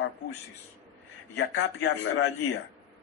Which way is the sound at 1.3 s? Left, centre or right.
Left.